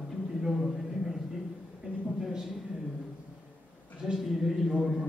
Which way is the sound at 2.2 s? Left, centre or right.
Centre.